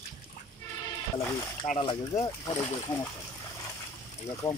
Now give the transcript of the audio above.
কাটা লাগে যে পরে যে সমস্যা কম।